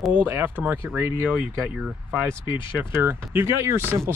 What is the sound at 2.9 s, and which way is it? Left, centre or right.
Speech, right.